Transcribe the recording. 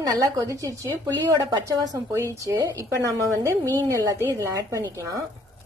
நல்லா கொதிச்சிருச்சு, புளியோட பச்சை வாசம் போயிடுச்சு. இப்போ நம்ம வந்து மீன் எல்லாத்தையும் இதுல ஆட் பண்ணிக்கலாம்.